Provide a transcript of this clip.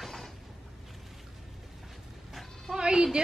What are you